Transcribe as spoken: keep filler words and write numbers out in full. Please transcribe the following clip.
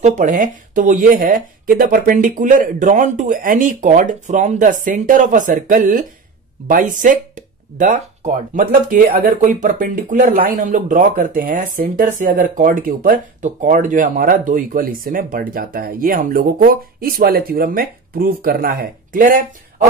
को पढ़ें तो वो ये है कि the perpendicular drawn to any chord from the centre of a circle bisect the chord. मतलब कि अगर कोई परपेंडिकुलर लाइन हम लोग ड्रॉ करते हैं सेंटर से अगर कॉर्ड के ऊपर, तो कॉर्ड जो है हमारा दो इक्वल हिस्से में बढ़ जाता है। ये हम लोगों को इस वाले थ्योरम में प्रूव करना है। क्लियर है? अब।